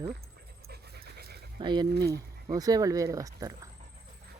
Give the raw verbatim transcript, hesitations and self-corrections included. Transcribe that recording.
అవన్నీ కోసేవాళ్ళు వేరే వస్తారు.